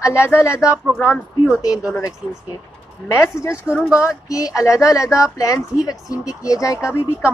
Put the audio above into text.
अलहदा अलहदा प्रोग्राम्स भी होते हैं इन दोनों वैक्सीन्स के। मैं सजेस्ट करूँगा कि अलहदा अलहदा प्लान्स ही वैक्सीन के किए जाएँ, कभी भी।